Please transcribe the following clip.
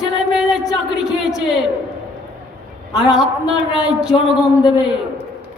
ছেলে মেয়েদের চাকরি খেয়েছে, আর আপনার রায় জনগণ দেবে।